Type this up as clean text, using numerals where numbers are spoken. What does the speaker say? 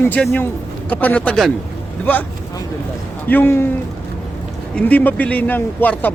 Nandyan yung kapanatagan, di ba? Alhamdulillah. Yung hindi mabili ng kwarta.